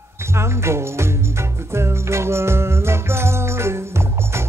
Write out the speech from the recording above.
I'm going to tell the world about it.